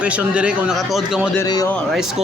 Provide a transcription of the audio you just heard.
Location diri kung nakatuod kamo diri, oh, rice.